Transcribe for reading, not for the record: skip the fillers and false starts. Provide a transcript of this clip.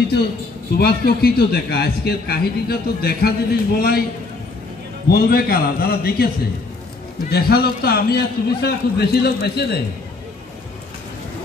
তো তোমার চোখেই তো দেখা। আজকের কাহিনীটা তো দেখা জিনিস বলাই বলবে কারা? যারা দেখেছে। দেখা লোক তো আমি আর তুমি ছাড়া খুব বেশি লোক বেঁচে নেই।